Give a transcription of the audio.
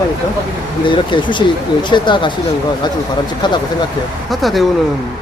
하니까. 근데 이렇게 휴식을 취했다 가시는 건 아주 바람직하다고 생각해요. 타타 대우는.